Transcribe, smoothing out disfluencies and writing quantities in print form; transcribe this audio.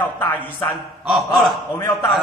要大屿山。哦，好了，我们要大。